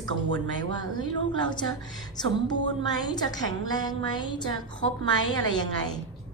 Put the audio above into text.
กังวลไหมว่าเอ้ยลูกเราจะสมบูรณ์ไหมจะแข็งแรงไหมจะครบไหมอะไรยังไง?